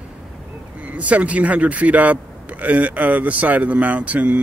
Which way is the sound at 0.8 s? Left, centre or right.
Right.